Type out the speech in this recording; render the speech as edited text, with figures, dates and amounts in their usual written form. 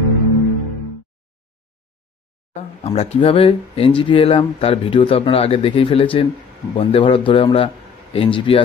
আমরা কিভাবে এনজিপি এলাম তার ভিডিও তো আপনারা আগে দেখেই ফেলেছেন। বন্দে ভারত ধরে আমরা এনজিপি।